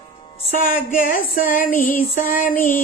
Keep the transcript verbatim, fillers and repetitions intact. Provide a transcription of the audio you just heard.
சக சனி சனி.